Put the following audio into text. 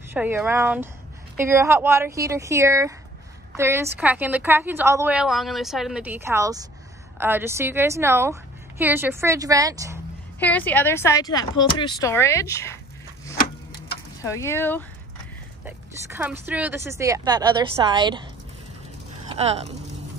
Show you around. If you're a hot water heater here, there is cracking. The cracking's all the way along on the side and the decals, just so you guys know. Here's your fridge vent. Here's the other side to that pull-through storage. Show you. That just comes through. This is that other side.